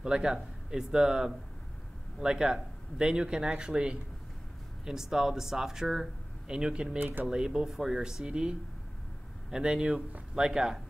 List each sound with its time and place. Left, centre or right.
0.0 s speech: centre
7.0 s speech: right
7.2 s speech: centre